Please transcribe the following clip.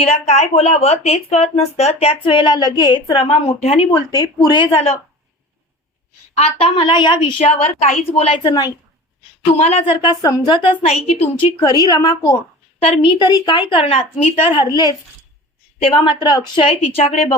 तिला काय बोलावं तेच कळत नसतं. त्याच वेळेला लगेच रमा मोठ्याने बोलते, पुरे झालं, आता मला या विषयावर काहीच बोलायचं नाही. तुम्हाला जर का समजतच नाही की तुमची खरी रमा कोण, तर मी तरी काय करणार? मी तर हरलेच. तेव्हा मात्र अक्षय तिच्याकडे.